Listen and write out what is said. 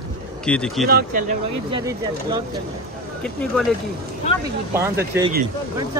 की थी। चल रहा है, इज्जत इज्जत ब्लॉग चल रहा है। कितनी क्वालिटी? कहाँ पे की? 5 से 6 की।